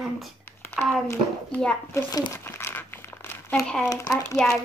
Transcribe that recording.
And yeah, this is okay. I